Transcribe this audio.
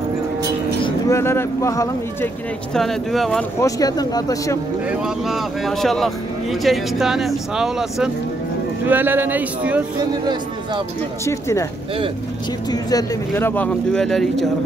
Şu düvelere bir bakalım. İyice yine iki tane düve var. Hoş geldin kardeşim. Eyvallah, eyvallah. Maşallah. İyice iki tane, sağ olasın. Düvelere ne istiyoruz? 150 lira istiyoruz abi bunlara. Çiftine. Evet. Çifti 150 bin lira, bakın düveleri iyice.